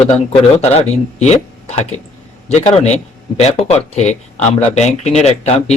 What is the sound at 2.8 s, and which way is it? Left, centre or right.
Speech, left.